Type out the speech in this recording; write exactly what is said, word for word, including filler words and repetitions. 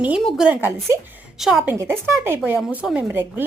మీ ముగ్గురం కలిసి షాపింగ్ అయితే స్టార్ట్ అయిపోయాము. సో మేము రెగ్యులర్.